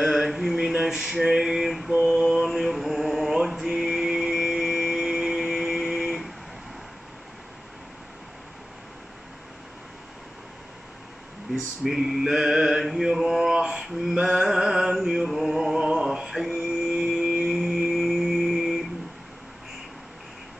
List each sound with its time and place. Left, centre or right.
0.0 s male singing: centre
2.0 s mantra: centre
11.5 s mantra: centre
13.6 s a sound: centre
14.1 s chant: centre
17.2 s music: right
17.5 s singing bowl: centre
17.8 s music: centre